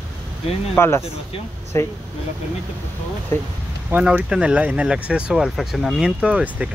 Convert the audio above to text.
¿Tienen Palas. Observación? Sí. ¿Me la permite, por favor? Sí. Bueno, ahorita en el acceso al fraccionamiento,